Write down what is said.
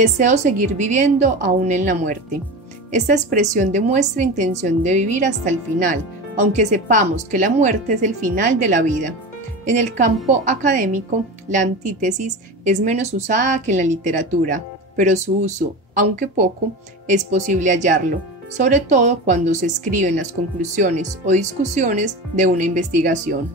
Deseo seguir viviendo aún en la muerte. Esta expresión demuestra intención de vivir hasta el final, aunque sepamos que la muerte es el final de la vida. En el campo académico, la antítesis es menos usada que en la literatura, pero su uso, aunque poco, es posible hallarlo, sobre todo cuando se escriben las conclusiones o discusiones de una investigación.